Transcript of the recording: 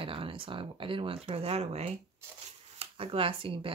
On it, so I didn't want to throw that away. A glassine